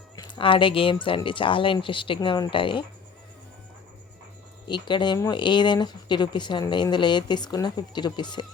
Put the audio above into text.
ఆడే గేమ్స్ అండి, చాలా ఇంట్రెస్టింగ్గా ఉంటాయి. ఇక్కడేమో ఏదైనా 50 రూపీస్ అండి. ఇందులో ఏది తీసుకున్నా 50 రూపీసే.